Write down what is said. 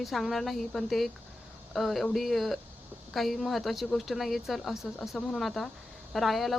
सांगणार नाही, पण ते एक एवढी काही महत्त्वाची गोष्ट नाही आहे, चल असंच असं म्हणून आता रायाला.